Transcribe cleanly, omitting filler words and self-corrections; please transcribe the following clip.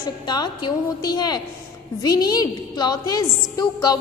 आवश्यकता क्यों होती है? We need clothes to cover.